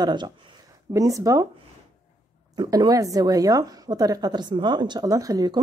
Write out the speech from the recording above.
درجة. بالنسبة لأنواع الزوايا وطريقة رسمها إن شاء الله نخلي لكم.